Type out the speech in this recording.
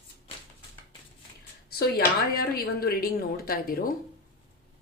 So ಯಾರ್ಯಾರು ಈ ಒಂದು ರೀಡಿಂಗ್ ನೋಡ್ತಾ ಇದ್ದೀರೋ.